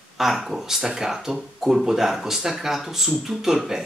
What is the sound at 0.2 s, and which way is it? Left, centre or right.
Speech, centre.